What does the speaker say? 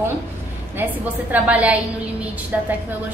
Né? Se você trabalhar aí no limite da tecnologia.